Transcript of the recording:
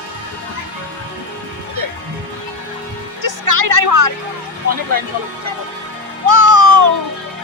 Sky diver. অনেক line, চলো। Wow.